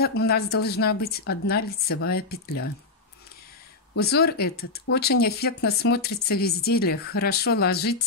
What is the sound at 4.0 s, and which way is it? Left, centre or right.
A woman's voice, left.